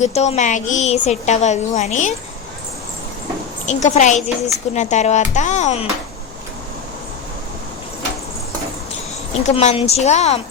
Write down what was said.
ఎగ్తో Maggi set అవ్వదు అని. ఇంకా ఫ్రై చేసేసుకున్న తర్వాత ఇంకా మంచిగా.